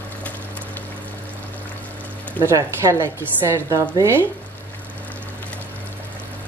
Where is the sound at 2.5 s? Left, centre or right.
Right.